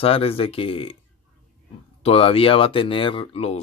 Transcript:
Es de que todavía va a tener los